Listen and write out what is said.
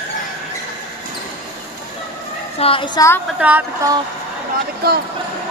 Sa isang pantropiko. Tropiko.